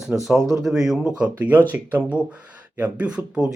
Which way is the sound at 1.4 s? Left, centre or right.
Right.